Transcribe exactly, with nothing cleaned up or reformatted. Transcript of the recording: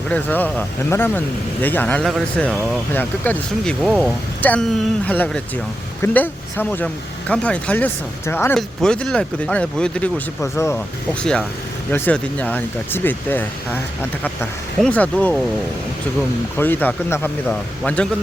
그래서 웬만하면 얘기 안 하려 그랬어요. 그냥 끝까지 숨기고 짠 하려 그랬지요. 근데 삼 호점 간판이 달렸어. 제가 안에 보여드리려 했거든요. 안에 보여드리고 싶어서 옥수야 열쇠 어딨냐 하니까 집에 있대. 아, 안타깝다. 공사도 지금 거의 다 끝나갑니다. 완전 끝.